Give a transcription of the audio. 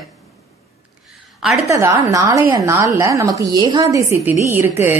அடுத்ததா நாளைய நாள்ல நமக்கு ஏகாதசி திதி இருக்கு.